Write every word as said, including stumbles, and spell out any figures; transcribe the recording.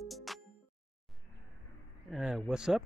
Uh, what's up?